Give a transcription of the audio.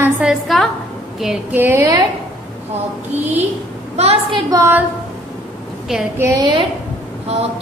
Answer इसका? Cricket, hockey, basketball. Cricket, hockey.